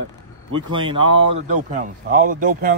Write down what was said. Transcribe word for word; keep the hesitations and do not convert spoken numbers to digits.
We clean all the door panels. All the door panels.